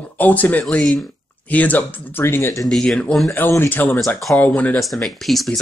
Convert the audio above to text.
Ultimately, he ends up reading it to Negan. I only tell him is like, Carl wanted us to make peace, but he's